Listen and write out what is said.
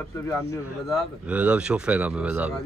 Hep de bir anlıyor Mehmet abi. Mehmet abi çok fena Mehmet abi.